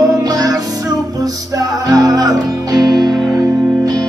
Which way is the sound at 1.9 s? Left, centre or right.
Right.